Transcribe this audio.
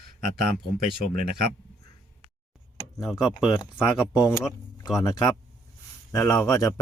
ตามผมไปชมเลยนะครับ เราก็เปิดฝากระโปรงรถก่อนนะครับ แล้วเราก็จะไป